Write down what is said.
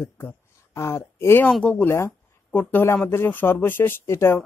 আর এই অঙ্কগুলা করতে হলে আমাদের সর্বশেষ এটা।